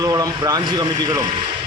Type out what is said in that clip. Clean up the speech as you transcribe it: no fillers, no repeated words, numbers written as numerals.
Branch കമ്മിറ്റികളും.